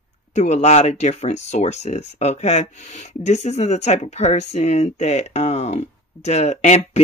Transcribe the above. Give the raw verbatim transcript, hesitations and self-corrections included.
through a lot of different sources, okay? This isn't the type of person that um does, and